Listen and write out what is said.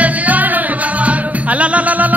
అలలలలల.